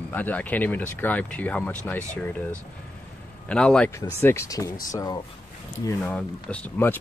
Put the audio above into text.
I can't even describe to you how much nicer it is. And I like the 16, so, you know, just much